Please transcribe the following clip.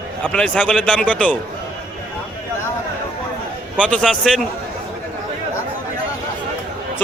আপনার এই ছাগলের দাম কত? কত চাচ্ছেন?